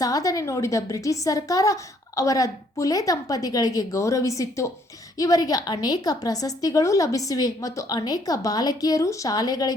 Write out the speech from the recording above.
ಸಾಧನೆ ನೋಡಿದ ಬ್ರಿಟಿಷ್ ಸರ್ಕಾರ ಅವರ ಫುಲೆ ದಂಪತಿಗಳಿಗೆ ಗೌರವಿಸಿತ್ತು. ಇವರಿಗೆ ಅನೇಕ ಪ್ರಶಸ್ತಿಗಳೂ ಲಭಿಸಿವೆ ಮತ್ತು ಅನೇಕ ಬಾಲಕಿಯರು ಶಾಲೆಗಳಿಗೆ.